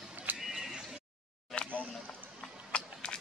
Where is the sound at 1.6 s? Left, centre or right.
Left.